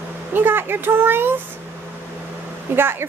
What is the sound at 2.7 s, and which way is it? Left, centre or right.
Speech, right.